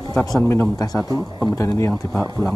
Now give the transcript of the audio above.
Kita pesan minum teh satu, kemudian ini yang dibawa pulang.